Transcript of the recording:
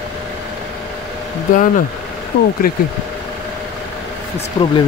Da, na, nu cred că sunt probleme.